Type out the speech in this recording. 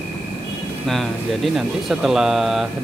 Nah, jadi nanti setelah